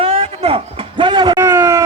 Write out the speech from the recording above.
Govinda.